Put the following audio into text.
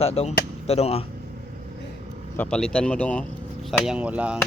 Dong, ito dong ah. Papalitan mo dong oh. Sayang wala ang